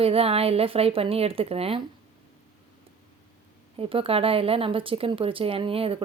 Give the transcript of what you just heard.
இதை ஆயிலில் ஃப்ரை பண்ணி எடுத்துக்கிறேன். இப்போ கடாயில் நம்ம சிக்கன் பொரிச்ச எண்ணெயை இது.